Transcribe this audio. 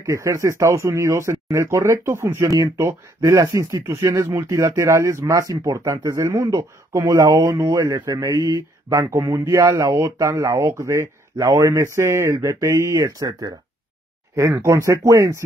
Que ejerce Estados Unidos en el correcto funcionamiento de las instituciones multilaterales más importantes del mundo, como la ONU, el FMI, Banco Mundial, la OTAN, la OCDE, la OMC, el BPI, etc. En consecuencia,